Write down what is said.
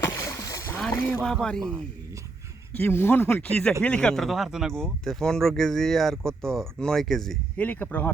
আরে বাবা রে, কি মন কি যা হেলিকপ্টার তো হারতো না গো। তে 15 কেজি আর কত 9 কেজি। হেলিকপ্টার।